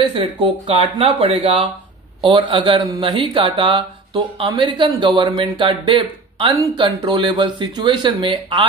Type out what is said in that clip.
Rate को काटना पड़ेगा और अगर नहीं काटा तो अमेरिकन गवर्नमेंट का डेब्ट अनकंट्रोलेबल सिचुएशन में आ।